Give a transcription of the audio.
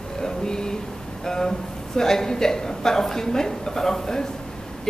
So I believe that a part of human, a part of us,